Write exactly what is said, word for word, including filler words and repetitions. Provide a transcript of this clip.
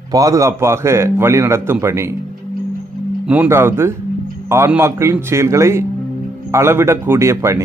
பாதுகாப்பாக வழிநடத்தும் பணி. மூன்றாவது, ஆன்மாக்களின் செயல்களை அளவிடக்கூடிய பணி.